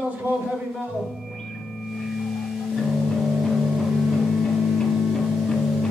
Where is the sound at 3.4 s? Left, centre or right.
Centre.